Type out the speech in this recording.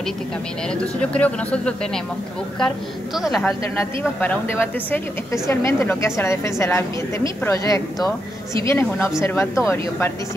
Política minera. Entonces yo creo que nosotros tenemos que buscar todas las alternativas para un debate serio, especialmente en lo que hace a la defensa del ambiente. Mi proyecto, si bien es un observatorio participativo,